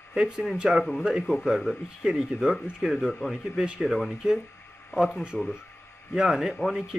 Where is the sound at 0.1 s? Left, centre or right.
Centre.